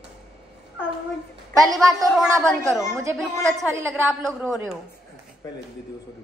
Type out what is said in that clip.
पहली बात तो रोना बंद करो, मुझे बिल्कुल अच्छा नहीं लग रहा आप लोग रो रहे हो। पहले दे दियो, सॉरी।